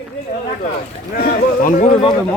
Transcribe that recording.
গরুর বাপে।